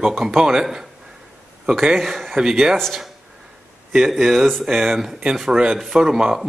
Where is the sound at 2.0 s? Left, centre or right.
Centre.